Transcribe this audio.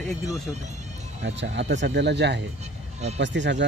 1-1.5 वर्ष होतं. अच्छा, आता सध्याला जे आहे 35,000.